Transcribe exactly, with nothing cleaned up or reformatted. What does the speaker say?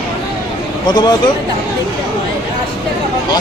কত বলো তো?